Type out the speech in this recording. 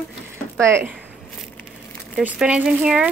But there's spinach in here.